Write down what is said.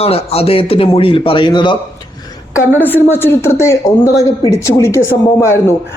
അദ്ദേഹത്തിന്റെ മൊഴിയിൽ പറയുന്നത്. കന്നഡ സിനിമാ ചരിത്രത്തെ ഒന്നടങ്കം പിടിച്ചു കുലുക്കിയ സംഭവമായിരുന്നു.